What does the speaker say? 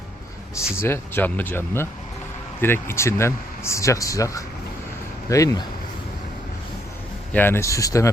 Size canlı canlı direkt içinden sıcak sıcak, değil mi? Yani süsleme.